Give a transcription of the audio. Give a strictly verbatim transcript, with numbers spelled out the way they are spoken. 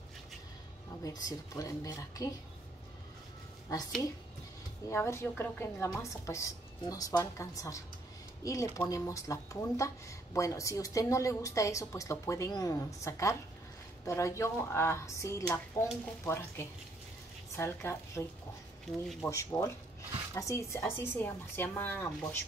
A ver si lo pueden ver aquí. Así. Y a ver, yo creo que en la masa pues nos va a alcanzar. Y le ponemos la punta. Bueno, si a usted no le gusta eso, pues lo pueden sacar. Pero yo así la pongo para que salga rico mi boshbol. Así, así se llama, se llama boshbol.